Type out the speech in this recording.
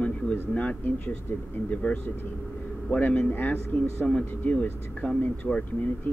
Who is not interested in diversity. What I'm asking someone to do is to come into our community.